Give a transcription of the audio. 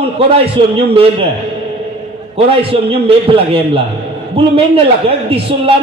Korai suam nyum menre. Korai suam nyum menpe lage emla. Bulu menne lake, ek disun la.